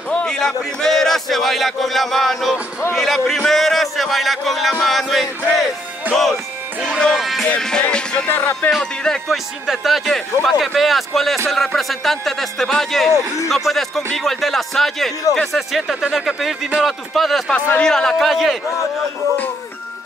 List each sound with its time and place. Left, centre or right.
0.1 s a man's voice: centre
6.0 s music: right
6.8 s speech: centre
7.1 s a man's voice: centre
7.4 s a man's voice: centre